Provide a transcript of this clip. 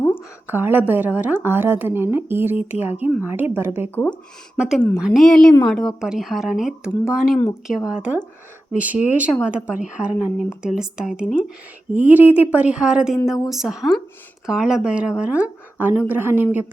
ಕಾಳಭೈರವರ ಆರಾಧನೆಯನ್ನು ಈ ರೀತಿಯಾಗಿ ಮಾಡಿ ಬರಬೇಕು. ಮತ್ತು ಮನೆಯಲ್ಲಿ ಮಾಡುವ ಪರಿಹಾರನೇ ತುಂಬಾ ಮುಖ್ಯವಾದ ವಿಶೇಷವಾದ ಪರಿಹಾರ ನಾನು ನಿಮ್ಗೆ ತಿಳಿಸ್ತಾ ಇದ್ದೀನಿ. ಈ ರೀತಿ ಪರಿಹಾರದಿಂದವೂ ಸಹ ಕಾಳಭೈರವರ ಅನುಗ್ರಹ ನಿಮಗೆ.